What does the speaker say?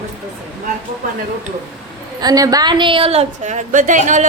મારા પપ્પાને રોટલો. અને બા ને અલગ છે, બધાયને અલગ.